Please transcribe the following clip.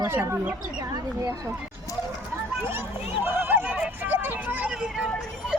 ভালোবাসা দিও। আসো।